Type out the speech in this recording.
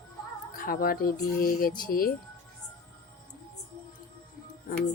খাবার রেডি হয়ে গেছে। আমরা।